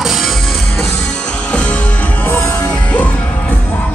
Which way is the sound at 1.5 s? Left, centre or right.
Left.